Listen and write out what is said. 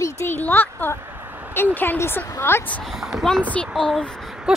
LED light, incandescent lights, one set of